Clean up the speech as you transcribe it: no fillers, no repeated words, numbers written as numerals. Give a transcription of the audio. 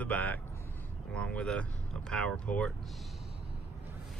The back, along with a power port.